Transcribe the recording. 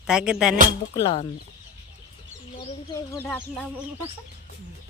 తగ్గిద్దనే బుక్లో ఉంది.